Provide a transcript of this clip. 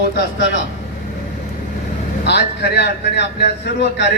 होत असताना आज खऱ्या अर्थाने आपल्या सर्व कार्य.